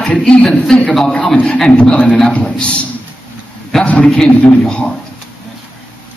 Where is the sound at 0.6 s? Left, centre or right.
Centre.